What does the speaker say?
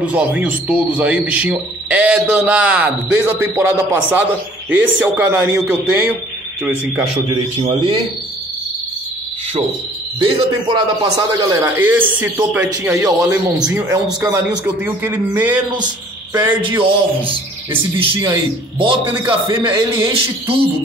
Os ovinhos todos aí, bichinho é danado. Desde a temporada passada, esse é o canarinho que eu tenho. Deixa eu ver se encaixou direitinho ali. Show. Desde a temporada passada, galera, esse topetinho aí, ó, o alemãozinho, é um dos canarinhos que eu tenho que ele menos perde ovos. Esse bichinho aí, bota ele com a fêmea, ele enche tudo.